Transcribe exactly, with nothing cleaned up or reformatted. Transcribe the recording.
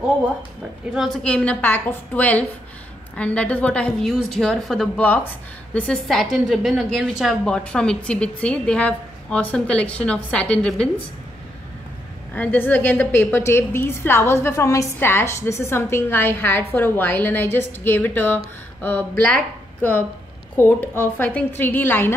Over, but it also came in a pack of twelve, and that is what I have used here for the box. This is satin ribbon again, which I have bought from Itsy Bitsy. They have awesome collection of satin ribbons. And this is again the paper tape. These flowers were from my stash. This is something I had for a while and I just gave it a, a black uh, coat of, I think, three D liner.